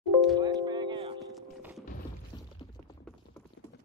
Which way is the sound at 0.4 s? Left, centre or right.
Centre.